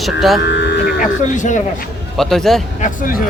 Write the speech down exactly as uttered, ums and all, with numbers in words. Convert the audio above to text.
সেটা একচল্লিশ হাজার পাঁচশো। কত হয়েছে? একচল্লিশ।